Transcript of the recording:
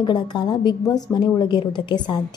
ಕಾಲ big boss ಮನೆ ಒಳಗೆ ಇರುವುದಕ್ಕೆ ಸಾಧ್ಯ.